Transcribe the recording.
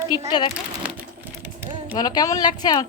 টিপটা দেখো, বলো কেমন লাগছে?